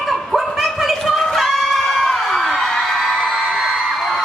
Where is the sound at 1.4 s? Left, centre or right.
Centre.